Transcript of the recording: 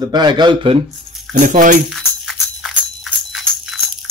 The bag open, and if I